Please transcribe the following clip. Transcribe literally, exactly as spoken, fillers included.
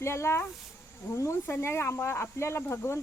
आपल्याला घुमून सन्या आम्हा आपल्याला भगवंत.